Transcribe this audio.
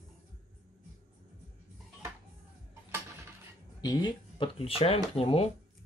И подключаем к нему.